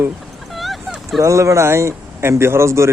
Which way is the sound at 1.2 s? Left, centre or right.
Right.